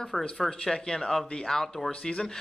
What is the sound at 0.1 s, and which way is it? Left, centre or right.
Speech, centre.